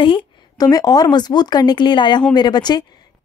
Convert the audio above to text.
नहीं, तुम्हें और मजबूत करने के लिए लाया हूँ मेरे बच्चे।